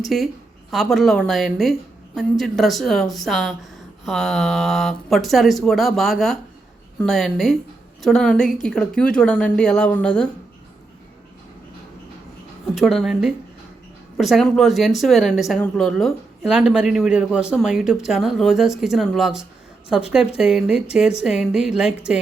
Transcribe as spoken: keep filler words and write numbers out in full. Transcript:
మంచి ఆఫర్లో ఉన్నాయండి. మంచి డ్రెస్, పట్టు శారీస్ కూడా బాగా ఉన్నాయండి. చూడండి, ఇక్కడ క్యూ చూడండి ఎలా ఉన్నదో చూడండి. ఇప్పుడు second floor gents wear అండి సెకండ్ ఫ్లోర్లో. ఇలాంటి మరిన్ని వీడియోల కోసం మా YouTube channel Roja's Kitchen and Vlogs subscribe చేయండి, షేర్ చేయండి, లైక్ చేయండి.